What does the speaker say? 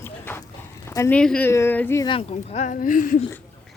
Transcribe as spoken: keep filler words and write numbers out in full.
อันนี้คือที่นั่งของพระนะ